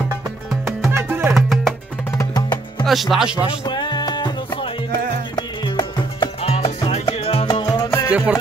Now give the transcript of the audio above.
Acḍeḥ, acḍeḥ, acḍeḥ.